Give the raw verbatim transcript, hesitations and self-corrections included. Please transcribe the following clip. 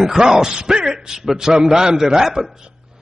Cross spirits, but sometimes it happens.